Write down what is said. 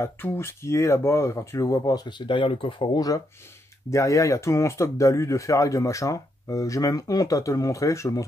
Tout ce qui est là-bas, enfin tu le vois pas parce que c'est derrière le coffre rouge. Derrière, il y a tout mon stock d'alu, de ferraille, de machin. J'ai même honte à te le montrer, je te le montrerai.